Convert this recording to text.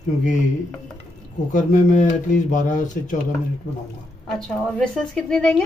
क्योंकि कुकर में मैं एटलीस्ट 12 से 14 मिनट बनाऊंगा। अच्छा, और विसल्स कितनी देंगे?